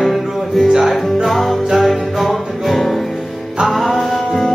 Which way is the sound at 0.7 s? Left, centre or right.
Centre.